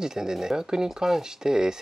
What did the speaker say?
時点でね、予約に関して